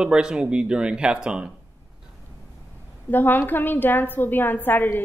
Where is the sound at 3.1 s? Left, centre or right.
Left.